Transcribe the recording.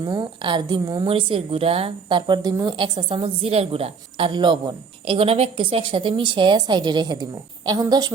আর দিমু মরিচের গুঁড়া, তারপর দিমু 1 চা চামচ জিরার গুঁড়া আর লবণ। এগুলো বেক কিছু একসাথে মিশাইয়া সাইডে রেখে দিমু। এখন 10।